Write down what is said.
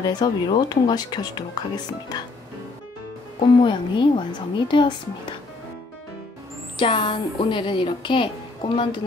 아래에서 위로 통과시켜주도록 하겠습니다. 꽃 모양이 완성이 되었습니다. 짠! 오늘은 이렇게 꽃 만드는